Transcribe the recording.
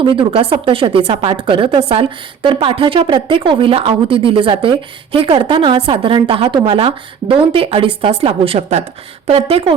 तुम्ही दुर्गा सप्तशतीचा पाठ करत असाल तर पाठाच्या प्रत्येक ओवीला आहुती दिली जाते. हे करताना साधारणतः तुम्हाला 2 ते 2.5 तास लागू शकतात. प्रत्येक.